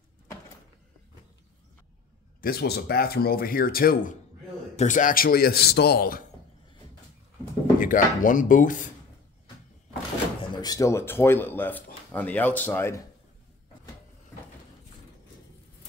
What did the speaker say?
This was a bathroom over here too. Really? There's actually a stall. You got one booth, and there's still a toilet left on the outside.